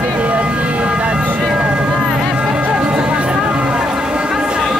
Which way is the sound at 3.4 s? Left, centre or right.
Right.